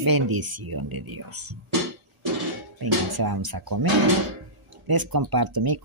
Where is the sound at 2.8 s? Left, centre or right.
Right.